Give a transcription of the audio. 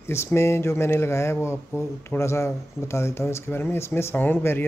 इसमें जो मैंने लगाया है वो आपको थोड़ा सा बता देता हूँ इसके बारे में। इसमें साउंड बैरियर।